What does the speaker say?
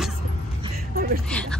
A ver si.